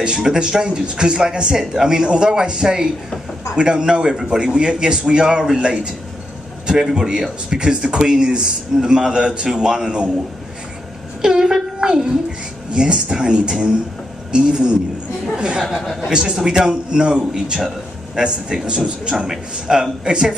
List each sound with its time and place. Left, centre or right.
0.2 s speech: centre
11.2 s speech: centre
15.6 s speech: centre
16.1 s speech: centre
19.1 s speech: centre
19.5 s speech: right